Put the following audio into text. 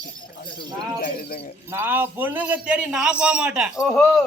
நான் பொண்ணுங்க தேடி நான் போக மாட்டேன். ஓஹோ.